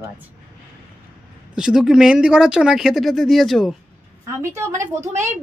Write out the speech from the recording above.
তো শুধু কি মেহেন্দি করাচ্ছ না খেতে টেতে দিয়েছো? আমি তো মানে প্রথমেই।